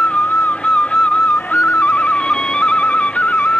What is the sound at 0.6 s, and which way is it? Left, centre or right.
Music, left.